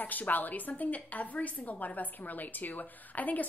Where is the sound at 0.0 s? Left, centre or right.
Left.